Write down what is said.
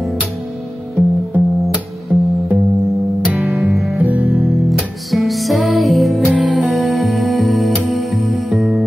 So save me.